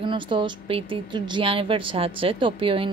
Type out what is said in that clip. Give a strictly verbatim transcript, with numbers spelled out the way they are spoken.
Γνωστό σπίτι του Gianni Versace, το οποίο είναι.